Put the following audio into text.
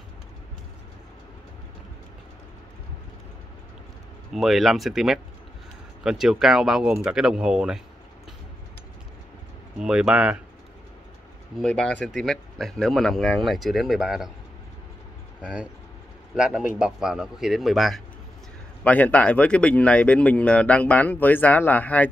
15 cm. Còn chiều cao bao gồm cả cái đồng hồ này 13 cm. Đây, nếu mà nằm ngang này chưa đến 13 đâu. Đấy. Lát nữa mình bọc vào nó có khi đến 13. Và hiện tại với cái bình này bên mình đang bán với giá là